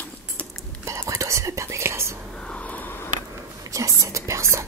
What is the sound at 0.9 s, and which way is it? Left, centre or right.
Whispering, right.